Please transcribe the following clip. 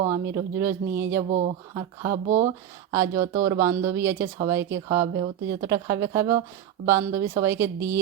আমি রোজ রোজ নিয়ে যাব আর খাবো, আর যত ওর বান্ধবী আছে সবাইকে খাওয়াবে। ও তো যতটা খাবে খাবে, বান্ধবী সবাইকে দিয়ে।